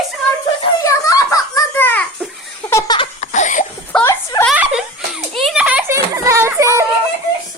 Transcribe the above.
Var, çocuğun yanağı patladı. Boş ver. Yine her şeyi düzeltir.